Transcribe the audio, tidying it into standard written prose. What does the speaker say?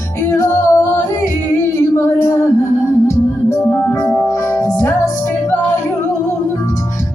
І гори, і моря заспівають.